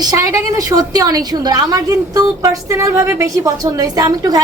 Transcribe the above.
শাড়িটা কিন্তু সত্যি অনেক সুন্দর, আমার কিন্তু পার্সোনাল ভাবে বেশি পছন্দ হয়েছে। আমি একটু গায়ে